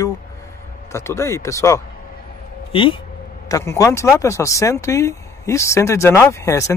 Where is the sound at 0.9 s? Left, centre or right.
Centre.